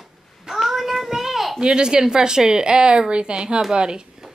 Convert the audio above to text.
You're just getting frustrated at everything, huh, buddy?